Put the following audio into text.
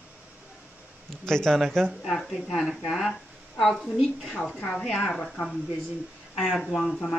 قەیتانەکە؟ قەیتانەکە ئاڵتونی کاڵ کاڵ هەیە، ڕقم بێژین ئایا دوانزەمان.